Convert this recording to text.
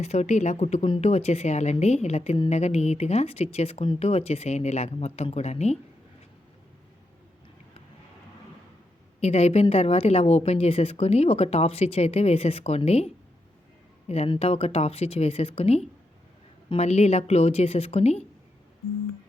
తోటి ఇలా కుట్టుకుంటూ వచ్చేసేయాలండి. ఇలా తిన్నగా నీట్గా స్టిచ్ చేసుకుంటూ వచ్చేసేయండి ఇలాగ మొత్తం కూడాని. ఇది అయిపోయిన తర్వాత ఇలా ఓపెన్ చేసేసుకుని ఒక టాప్ స్టిచ్ అయితే వేసేసుకోండి. ఇదంతా ఒక టాప్ స్టిచ్ వేసేసుకుని మళ్ళీ ఇలా క్లోజ్ చేసేసుకుని.